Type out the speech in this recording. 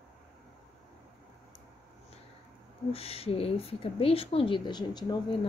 Puxei, fica bem escondida, gente, não vê nada.